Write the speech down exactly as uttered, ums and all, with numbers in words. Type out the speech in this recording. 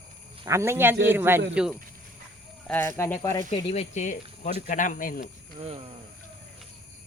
അന്ന് ഞാൻ തീരുമാനിച്ചു, ആ, അങ്ങനെ കുറേ ചെടി വെച്ച് കൊടുക്കണം എന്ന്. ആ.